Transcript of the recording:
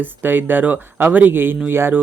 ಇದ್ದಾರೋ ಅವರಿಗೆ ಇನ್ನು ಯಾರು.